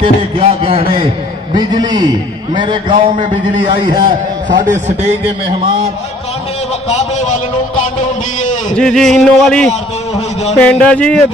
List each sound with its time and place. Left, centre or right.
0.0 s a man's voice: right
2.9 s a man's voice: right
8.7 s a man's voice: centre
10.1 s speech: left
10.6 s a man's voice: centre